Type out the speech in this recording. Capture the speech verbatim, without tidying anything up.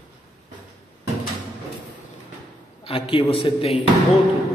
Aqui você tem outro.